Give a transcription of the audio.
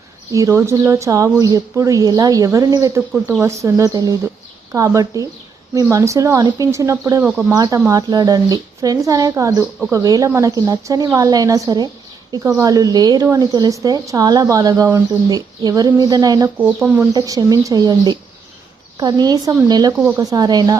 ఈ రోజుల్లో చావు ఎప్పుడు ఎలా ఎవరిని వెతుక్కుంటూ వస్తుందో తెలీదు. కాబట్టి మీ మనసులో అనిపించినప్పుడే ఒక మాట మాట్లాడండి. ఫ్రెండ్స్ అనే కాదు, ఒకవేళ మనకి నచ్చని వాళ్ళైనా సరే ఇక వాళ్ళు లేరు అని తెలిస్తే చాలా బాధగా ఉంటుంది. ఎవరి మీదనైనా కోపం ఉంటే క్షమించేయండి. కనీసం నెలకు ఒకసారైనా.